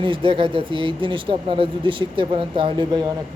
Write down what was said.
জিনিস দেখাইতেছি, এই জিনিসটা আপনারা যদি শিখতে পারেন তাহলে ভাই অনেক।